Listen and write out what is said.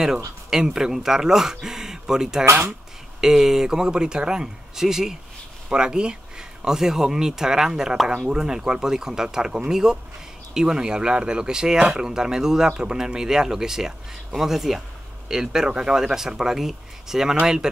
En preguntarlo por Instagram. ¿Cómo que por Instagram? Sí, sí, por aquí os dejo mi Instagram de Rata Canguro, en el cual podéis contactar conmigo y bueno, y hablar de lo que sea, preguntarme dudas, proponerme ideas, lo que sea. Como os decía, el perro que acaba de pasar por aquí se llama Noel, pero